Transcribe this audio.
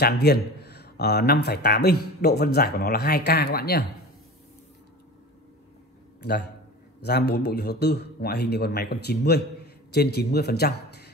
Tràn viền 5,8 inch, độ phân giải của nó là 2K các bạn nhé. Đây, RAM 4 bộ nhớ 64, ngoại hình thì còn máy còn 90 trên 90%.